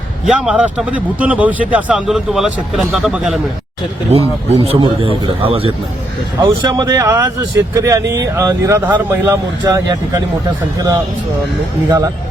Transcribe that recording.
या महाराष्ट्रामध्ये भूतो न भविष्यती असं आंदोलन तुम्हाला शेतकऱ्यांचं आता बघायला मिळेल. बूम बूम समोर घ्या इकडे, आवाज येत नाही. औशामध्ये आज शेतकरी आणि निराधार महिला मोर्चा या ठिकाणी मोठ्या संख्येनं निघाला.